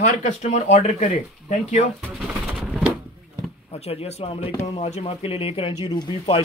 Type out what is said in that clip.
हर customer order करे। Thank you. अच्छा जी, अस्सलाम वालेकुम। आज हम आपके लिए लेकर आए जी रूबी 5।